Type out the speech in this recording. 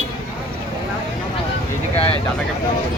এদিকে আয়, দাদাকে।